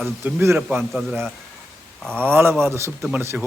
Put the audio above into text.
ಅದನ್ನು ತುಂಬಿದ್ರಪ್ಪ ಅಂತಂದ್ರೆ ಆಳವಾದ ಸುಪ್ತ ಮನಸ್ಸಿಗೆ.